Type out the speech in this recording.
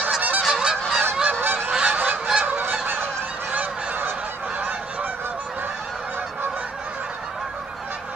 (no speech)